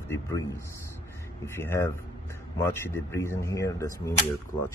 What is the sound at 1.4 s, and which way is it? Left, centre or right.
Speech, centre.